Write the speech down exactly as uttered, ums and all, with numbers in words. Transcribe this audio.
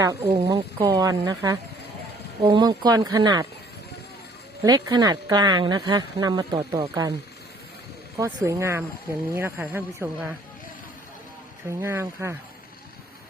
จากโอ่งมังกรนะคะ โอ่งมังกรขนาด เล็กขนาดกลางนะคะนำมาต่อต่อกัน ก็สวยงามอย่างนี้ละค่ะท่านผู้ชมค่ะ สวยงามค่ะ